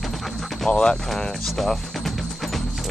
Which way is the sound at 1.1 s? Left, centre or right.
Centre.